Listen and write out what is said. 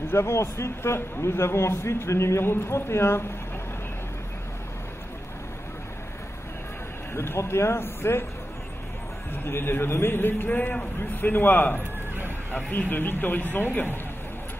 Nous avons ensuite le numéro 31. Le 31, c'est, puisqu'il est déjà nommé, l'éclair du Fénoir, un fils de Victory Song.